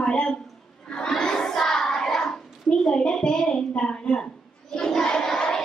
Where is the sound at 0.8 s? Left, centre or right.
Centre.